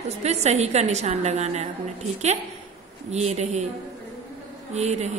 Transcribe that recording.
उस पर सही का निशान लगाना है आपने, ठीक है। ये रहे, ये रहे।